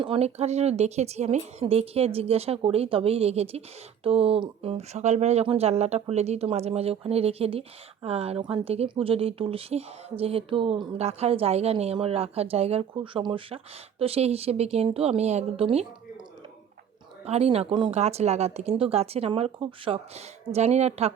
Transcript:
অনেকখানি দেখেছি আমি, দেখে জিজ্ঞাসা করেই তবেই রেখেছি। তো সকালবেলা যখন জানলাটা খুলে দিই তো মাঝে মাঝে ওখানে রেখে দিই, আর ওখান থেকে পুজো দিই তুলসী। যেহেতু রাখার জায়গা নেই, আমার রাখার জায়গার খুব সমস্যা, তো সেই হিসেবে কিন্তু আমি একদমই পারি না কোনো গাছ লাগাতে। কিন্তু গাছের আমার খুব শখ, জানি না।